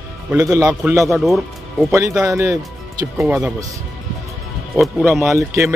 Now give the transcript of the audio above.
बोले तो लाख खुला था, डोर ओपन ही था, यानी चिपका हुआ था बस। और पूरा माल कैमरे।